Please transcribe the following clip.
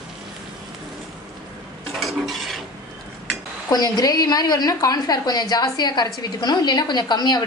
கொஞ்சம் கிரேவி மாதிரி வரும்னா கார்ன்ஃப்ளவர் கொஞ்சம் ஜாஸ்தியாக கரைச்சி விட்டுக்கணும், இல்லைன்னா கொஞ்சம் கம்மியாக.